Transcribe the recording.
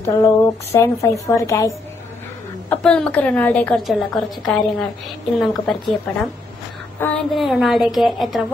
Vlogs 954 guys. അപ്പോൾ നമുക്ക് റൊണാൾഡോയെ കുറിച്ചുള്ള കുറച്ച് കാര്യങ്ങൾ ഇന്ന് നമുക്ക് പരിചയപ്പെടാം. ആദ്യം റൊണാൾഡോയ്ക്ക് എത്ര